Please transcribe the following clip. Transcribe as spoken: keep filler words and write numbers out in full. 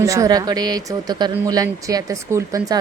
शहराकडे यायचं होतं, कारण मुलांची आता स्कूल पण चालू.